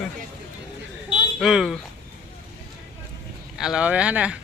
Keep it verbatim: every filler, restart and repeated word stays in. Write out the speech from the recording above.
હાલો, હવે હે ને.